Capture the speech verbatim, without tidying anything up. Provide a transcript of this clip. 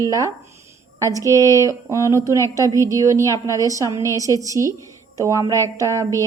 আজকে নতুন একটা ভিডিও নিয়ে আপনাদের সামনে এসেছি। তো আমরা একটা বিয়ে।